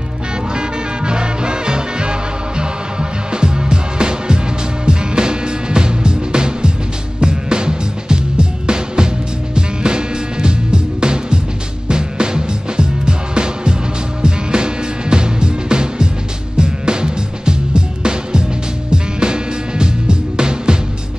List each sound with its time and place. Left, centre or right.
0.6 s music: right